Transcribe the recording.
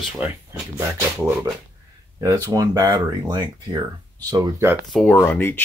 This way, I can back up a little bit. Yeah, that's one battery length here. So we've got four on each.